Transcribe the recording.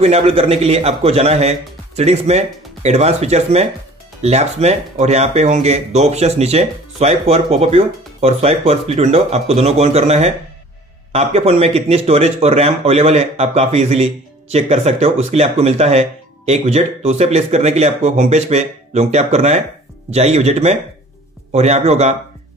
Enable करने के लिए आपको जाना है सेटिंग्स में, एडवांस फीचर्स में, लैब्स में, और यहाँ पे होंगे दो ऑप्शंस नीचे, swipe for popup view और swipe for split window. आपको दोनों को ऑन करना है। आपके फोन में कितनी स्टोरेज और रैम अवेलेबल है आप काफी इजीली चेक कर सकते हो। उसके लिए आपको मिलता है एक विजेट, तो उसे प्लेस करने के लिए आपको होम पेज पे लॉन्ग टैप करना है। जाइए विजेट में और यहाँ पे होगा।